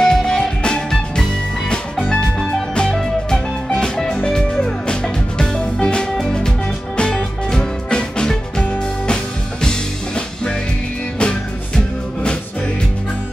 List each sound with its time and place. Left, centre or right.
0.0 s music: centre
2.9 s music: centre